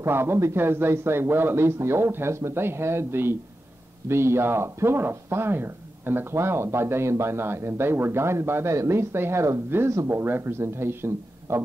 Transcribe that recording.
Problem because they say, well, at least in the Old Testament they had the pillar of fire and the cloud by day and by night, and they were guided by that. At least they had a visible representation of